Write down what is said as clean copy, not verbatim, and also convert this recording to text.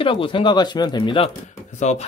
라고 생각하시면 됩니다. 그래서.